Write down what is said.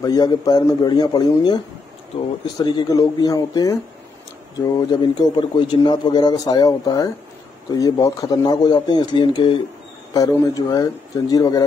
भैया के पैर में बेड़ियाँ पड़ी हुई हैं। तो इस तरीके के लोग भी यहाँ होते हैं जो जब इनके ऊपर कोई जिन्नात वगैरह का साया होता है तो ये बहुत ख़तरनाक हो जाते हैं, इसलिए इनके पैरों में जो है जंजीर वगैरह।